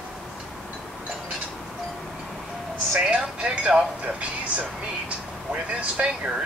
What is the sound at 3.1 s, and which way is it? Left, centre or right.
Music, right.